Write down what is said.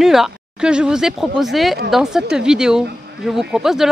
Nüwa que je vous ai proposé dans cette vidéo. Je vous propose de